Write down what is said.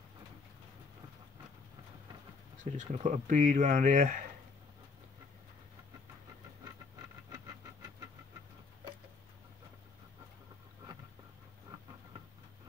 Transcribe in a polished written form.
So just going to put a bead round here.